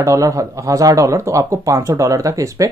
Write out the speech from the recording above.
$1000 तो आपको $500 तक इस पे।